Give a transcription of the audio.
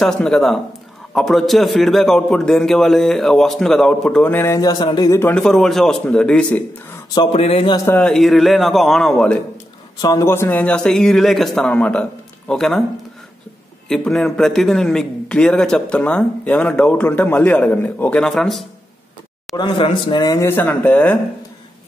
చేస్తుంది కదా, అప్పుడు వచ్చే ఫీడ్బ్యాక్ అవుట్పుట్ దేనికి ఇవ్వాలి, వస్తుంది కదా అవుట్పుట్. నేను ఏం చేస్తానంటే ఇది 24 వోల్ట్స్ వస్తుంది DC. So అప్పుడు నేను ఏం చేస్తా, ఈ రిలే నాకు ఆన్ అవ్వాలి. సో అందుకోసం నేను ఏం చేస్తా, ఈ రిలేకి ఇస్తాను అనమాట. ఓకేనా? ఇప్పుడు నేను ప్రతిదీ మీకు క్లియర్గా చెప్తున్నా, ఏమైనా డౌట్లు ఉంటే మళ్ళీ అడగండి. ఓకేనా ఫ్రెండ్స్? చూడండి ఫ్రెండ్స్, నేను ఏం చేశానంటే